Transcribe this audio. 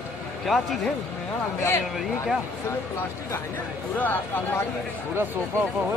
क्या चीज है उसमें यार? अलमारी है क्या? प्लास्टिक है ना पूरा अलमारी, पूरा सोफा वोफा हो।